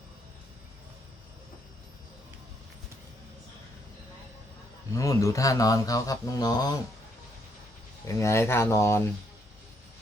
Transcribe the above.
นู่นดูท่านอนเขาครับน้องๆ เป็นไงท่านอน